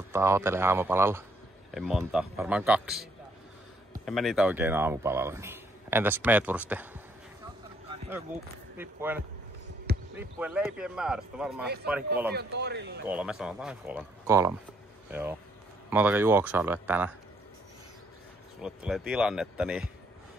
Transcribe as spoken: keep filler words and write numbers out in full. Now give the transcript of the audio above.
Ottaa hotelli aamupalalla? En monta, varmaan kaksi. En mä niitä oikein aamupalalla. Entäs meetwursti? No joku riippuen, riippuen leipien määrästä, varmaan pari kolme. Kolme, sanotaan kolme. Kolme. Joo. Montako juoksua lyöt tänään? Sulle tulee tilannetta, niin.